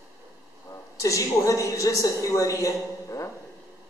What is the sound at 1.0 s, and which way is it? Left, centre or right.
A man's voice, left.